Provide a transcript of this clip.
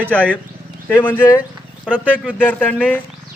आहेत. ते म्हणजे प्रत्येक विद्यार्थ्यांनी.